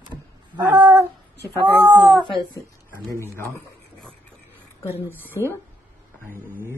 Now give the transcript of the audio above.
Vai. Devagarzinho, faz assim. Tá bem lindo, ó. Agora no de cima. Aí.